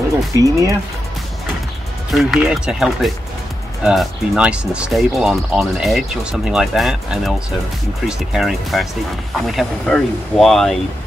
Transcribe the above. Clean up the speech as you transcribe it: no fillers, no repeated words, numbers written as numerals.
Little beamier through here to help it be nice and stable on an edge or something like that, and also increase the carrying capacity. And we have a very wide